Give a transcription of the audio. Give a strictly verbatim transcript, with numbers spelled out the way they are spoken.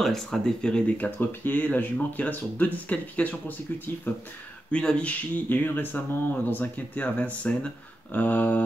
Elle sera déférée des quatre pieds. La jument qui reste sur deux disqualifications consécutives, une à Vichy et une récemment dans un quintet à Vincennes. Euh,